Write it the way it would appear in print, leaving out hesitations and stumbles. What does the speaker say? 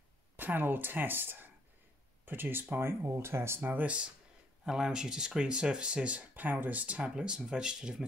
Panel test produced by Altest. Now this allows you to screen surfaces, powders, tablets and vegetative